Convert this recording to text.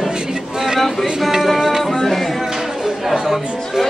De la primera María.